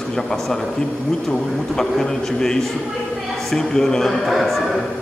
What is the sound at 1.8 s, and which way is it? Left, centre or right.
A man's voice, centre.